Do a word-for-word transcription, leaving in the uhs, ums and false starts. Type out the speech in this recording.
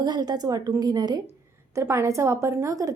घालताच वाटून घेणार आहे. तर पाण्याचा वापर न करता.